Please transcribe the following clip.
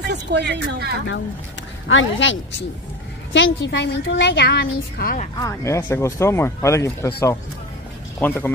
Essas coisas aí não, tá? Bom. Olha, gente. Gente, foi muito legal a minha escola, olha. É, você gostou, amor? Olha aqui pro pessoal. Conta como